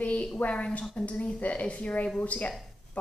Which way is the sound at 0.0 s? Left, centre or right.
Left.